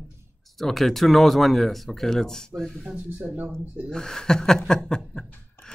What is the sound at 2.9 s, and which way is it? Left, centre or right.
Speech, right.